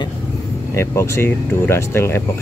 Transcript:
Epoxy Durasteel epoxy.